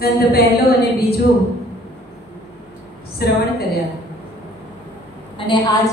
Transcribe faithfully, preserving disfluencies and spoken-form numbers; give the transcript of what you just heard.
સ્કંદ પહેલો અને બીજો શ્રવણ કર્યા અને આજ.